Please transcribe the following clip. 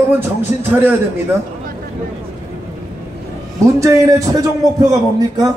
여러분 정신 차려야 됩니다. 문재인의 최종 목표가 뭡니까?